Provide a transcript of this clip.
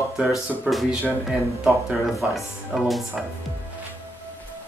Doctor supervision and doctor advice alongside.